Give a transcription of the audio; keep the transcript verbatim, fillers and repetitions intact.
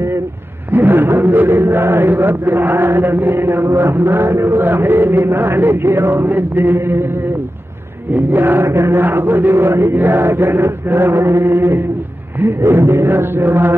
الحمد لله رب العالمين الرحمن الرحيم مالك يوم الدين. إياك نعبد وإياك نستعين. اهدنا الصراط.